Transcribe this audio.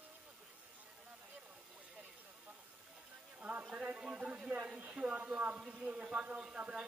Дорогие друзья, еще одно объявление, пожалуйста, обратите.